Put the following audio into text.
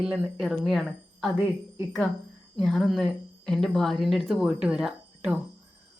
നിന്ന് ഇറങ്ങുകയാണ്. അതെ ഇക്ക, ഞാനൊന്ന് എന്റെ ഭാര്യന്റെ അടുത്ത് പോയിട്ട് വരാം കേട്ടോ.